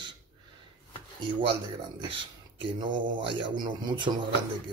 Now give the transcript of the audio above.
Igual de grandes, que no haya unos mucho más grandes que